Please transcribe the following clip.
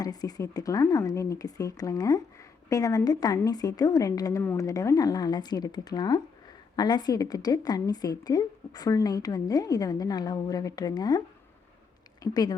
அரிசி சேர்த்துக்கலாம். நான் வந்து இன்றைக்கி சேர்க்கலைங்க. இப்போ இதை வந்து தண்ணி சேர்த்து ஒரு 2லேருந்து 3 தடவை நல்லா அலசி எடுத்துக்கலாம். அலசி எடுத்துகிட்டு தண்ணி சேர்த்து ஃபுல் நைட் வந்து இதை வந்து நல்லா ஊற விட்டுருங்க. இப்போ இது